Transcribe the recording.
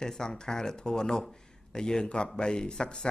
សង្ខារធម៌នោះដែលយើងក៏បីសិក្សា។